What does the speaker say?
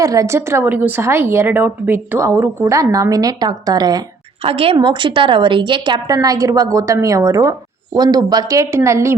ರಜತ್ ರವರಿಗೂ ಸಹ 2 ಔಟ್ ಬಿತ್ತು, ಅವರು ಕೂಡ ನಾಮಿನೇಟ್ ಆಗ್ತಾರೆ. ಹಾಗೆ ಮೋಕ್ಷಿತಾರವರಿಗೆ ಕ್ಯಾಪ್ಟನ್ ಆಗಿರುವ ಗೌತಮಿ ಅವರು ಒಂದು ಬಕೆಟ್ನಲ್ಲಿ.